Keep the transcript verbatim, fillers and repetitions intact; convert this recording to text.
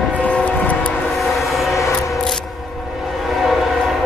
(no speech)